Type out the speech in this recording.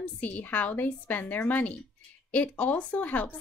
See how they spend their money. It also helps.